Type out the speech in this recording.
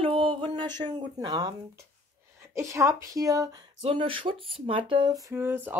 Hallo, wunderschönen guten Abend. Ich habe hier so eine Schutzmatte fürs